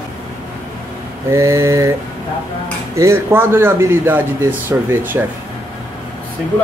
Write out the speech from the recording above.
E qual a durabilidade desse sorvete, chefe? Segura.